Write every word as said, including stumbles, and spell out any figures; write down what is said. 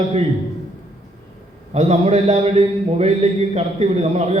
അത് നമ്മുടെ എല്ലാവരുടെയും മൊബൈലിലേക്ക് കടത്തിവിടുക. നമ്മളറിയാം.